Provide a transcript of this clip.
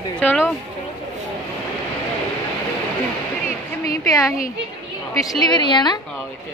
चलो। इत्थै मींह् पेआ ही पिछली बारी, है ना?